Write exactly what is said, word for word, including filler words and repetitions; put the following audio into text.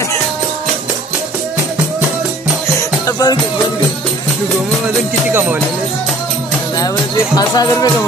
बंद कर, बंद कर. तू गोमूमधून किती कमवलेलेस? नाही बोलत, पाच हजार रुपये.